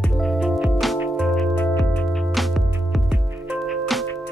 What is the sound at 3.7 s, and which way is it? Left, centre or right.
Music, centre.